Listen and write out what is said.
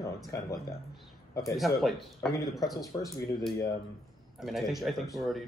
It's kind of like that. Okay, We have plates. Are we gonna do the pretzels first? Or are we gonna do the? I mean, I think we're already.